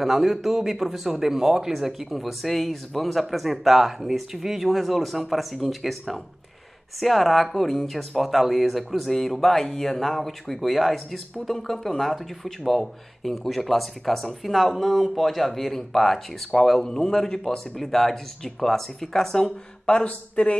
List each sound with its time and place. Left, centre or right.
0.0 s speech: centre
20.1 s speech: left